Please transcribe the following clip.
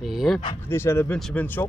خديت أنا بنت بنتو.